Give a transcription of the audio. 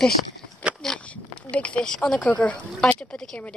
Fish. Big fish on the croaker. I have to put the camera down.